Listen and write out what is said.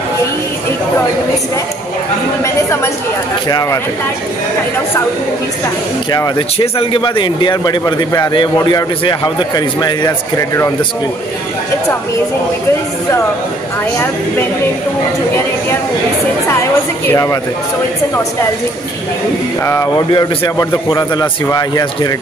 यही एक ट्विस्ट है, मैंने समझ लिया था। क्या बात है। That kind of South movies fan. क्या बात है, 6 साल के बाद एनटीआर बड़े पर्दे पे आ रहे हैं। What you have to say, how the charisma he has created on the screen? It's amazing because I have been into Junior NTR movies since I was a kid. क्या बात है। So it's a nostalgic feeling. What do you have to say about the Koratala Siva he has directed?